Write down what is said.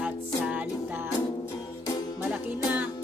At salita. Malaki na.